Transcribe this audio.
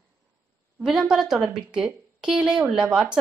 விளம்பர தொடர்பிற்கு கீழே உள்ள வாட்ஸ்அப்.